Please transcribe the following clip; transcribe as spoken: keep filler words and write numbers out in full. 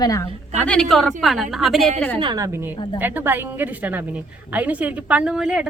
ഇവനാകും, അതെനിക്ക് ഉറപ്പാണ്. അഭിനയത്തിന്റെ ആണ് അഭിനയം. ഏട്ടന് ഭയങ്കര ഇഷ്ടമാണ് അഭിനയം. അതിന് ശരിക്കും പണ്ട് മുതലേ ഏട്ടൻ.